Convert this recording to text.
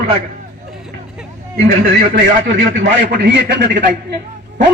சொல்றாங்க. இந்த ரெண்டு தெய்வத்துல ஏதாச்சும் ஒரு தெய்வத்துக்கு மாலையை போட்டு நீயே தேர்ந்தெடுக்க தாய்.